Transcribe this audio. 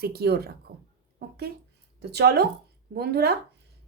Secure রাখো। ওকে, তো চলো বন্ধুরা।